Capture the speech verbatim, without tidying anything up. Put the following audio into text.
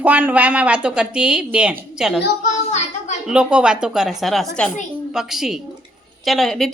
Phone વામાં વાતો કરતી બેન. ચલો. લોકો વાતો કરે. લોકો વાતો કરે, સરસ. ચલો, પક્ષી. ચલો.